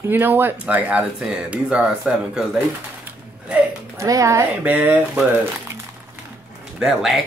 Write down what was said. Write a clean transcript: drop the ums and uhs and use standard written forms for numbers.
You know what? Like out of 10. These are a 7 because they ain't bad, but that lack.